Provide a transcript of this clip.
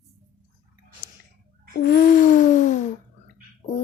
Ooh.